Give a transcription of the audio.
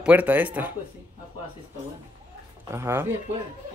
Puerta esta. Ah, pues sí, ah, pues así está bueno. Ajá. Sí se puede.